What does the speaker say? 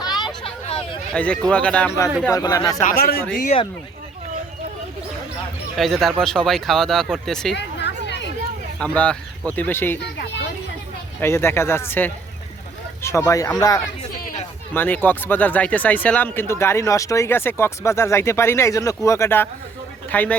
এই যে কুয়াকাটা আমরা দুপুরবেলা নাচানাচি করি। এই যে তারপর সবাই খাওয়া দাওয়া করতেছি আমরা প্রতিবেশী। এই যে দেখা যাচ্ছে সবাই, আমরা মানে কক্সবাজার যাইতে চাইছিলাম কিন্তু গাড়ি নষ্ট হয়ে গেছে, কক্সবাজার যাইতে পারি না, এই জন্য কুয়াকাটা থাইমে।